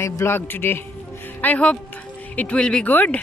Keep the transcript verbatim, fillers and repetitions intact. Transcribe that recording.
My vlog today. I hope it will be good.